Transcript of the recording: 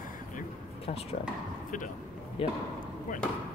No. Castro. Fidel. Yep. When?